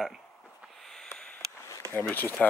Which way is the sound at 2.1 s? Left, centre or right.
Left.